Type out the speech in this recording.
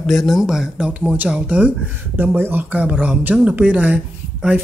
Update ហ្នឹងបាទដោតថ្មចោលទៅដើម្បីអស់ការបារម្ភ។អញ្ចឹងនៅពេលដែល